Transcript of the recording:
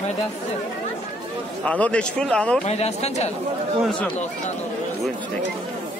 Anor nechi pul? Anor? Maydasi qancha? 10 so'm. 10 so'm.